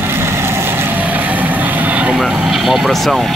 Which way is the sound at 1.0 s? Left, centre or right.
Right.